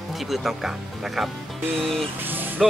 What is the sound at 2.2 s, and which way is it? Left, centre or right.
Speech, right.